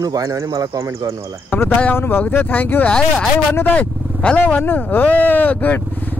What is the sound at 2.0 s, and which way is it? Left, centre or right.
Speech, left.